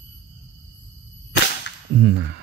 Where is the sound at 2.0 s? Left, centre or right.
Right.